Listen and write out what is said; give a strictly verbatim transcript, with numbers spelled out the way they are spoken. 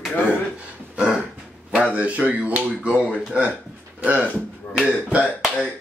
Uh, uh, rather show you where we going. Uh, uh, yeah, pack, hey.